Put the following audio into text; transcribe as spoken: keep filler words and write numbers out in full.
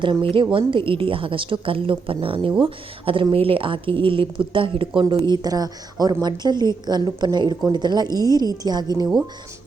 ಅದರ ಮೇಲೆ ಒಂದು ಇಡೀ ಆಗಷ್ಟು ಕಲ್ಲುಪ್ಪನ್ನು ನೀವು ಅದರ ಮೇಲೆ ಹಾಕಿ, ಇಲ್ಲಿ ಬುದ್ಧ ಹಿಡ್ಕೊಂಡು ಈ ಥರ ಅವ್ರ ಮಡ್ಲಲ್ಲಿ ಕಲ್ಲುಪ್ಪನ್ನು ಹಿಡ್ಕೊಂಡಿದ್ರಲ್ಲ, ಈ ರೀತಿಯಾಗಿ ನೀವು.